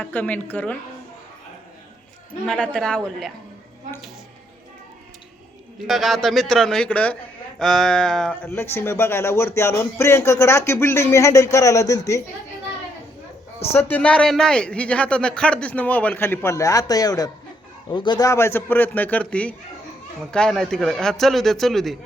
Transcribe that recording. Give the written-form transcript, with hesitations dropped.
Comment करून. मला तर आवडल्या. बघा आता मित्रांनो, इकडं लक्ष्मी बघायला वरती आलो आणि प्रियंकाकडे अख्खी बिल्डिंग मी हँडल करायला दिलती. सत्यनारायण नाही, हिच्या हातात खाड दिसणं मोबाईल खाली पडलाय आता एवढ्यात. उगं दाबायचा प्रयत्न करती, मग काय नाही तिकडं. हा, चलू दे, चलू दे.